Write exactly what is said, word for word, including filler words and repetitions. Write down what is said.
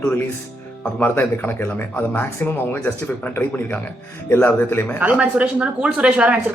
To release அப்படி மாதிரி தான் இந்த கணக்கு எல்லாமே. அதை மேக்ஸிமம் அவங்க ஜஸ்டிஃபை பண்ண ட்ரை பண்ணியிருக்காங்க எல்லா விதத்துலையுமே. அதே மாதிரி சுரேஷ் கூல் சுரேஷ் வேற நடிச்சிருக்காரு.